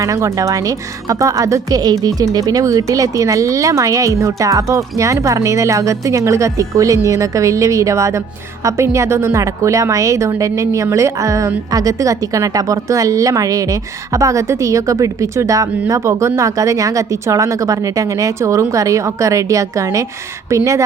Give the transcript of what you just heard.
കൊണ്ടുപോകാൻ. അപ്പോൾ അതൊക്കെ എഴുതിയിട്ടുണ്ട്. പിന്നെ വീട്ടിലെത്തി നല്ല മഴ ആയിരുന്നു കേട്ടോ. അപ്പോൾ ഞാൻ പറഞ്ഞിരുന്നല്ലോ അകത്ത് ഞങ്ങൾ കത്തിക്കൂല ഇനി എന്നൊക്കെ വലിയ വീരവാദം. അപ്പോൾ ഇനി അതൊന്നും നടക്കൂല, മഴ ഇതുകൊണ്ട് തന്നെ ഇനി നമ്മൾ അകത്ത് കത്തിക്കണം കേട്ടോ. പുറത്ത് നല്ല മഴയാണ്. അപ്പോൾ അകത്ത് തീയൊക്കെ പിടിപ്പിച്ചു. ഇതാ ഉമ്മ പുകയൊന്നും ആക്കാതെ ഞാൻ കത്തിച്ചോളാം എന്നൊക്കെ പറഞ്ഞിട്ട് അങ്ങനെ ചോറും കറിയും ഒക്കെ റെഡിയാക്കുകയാണ്. പിന്നെ.